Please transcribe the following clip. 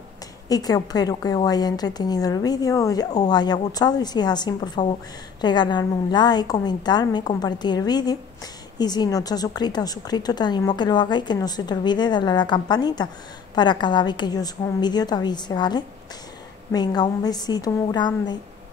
Y que espero que os haya entretenido el vídeo, os haya gustado, y si es así, por favor, regalarme un like, comentarme, compartir el vídeo. Y si no estás suscrita o suscrito, te animo a que lo hagas y que no se te olvide darle a la campanita para cada vez que yo suba un vídeo te avise, ¿vale? Venga, un besito muy grande.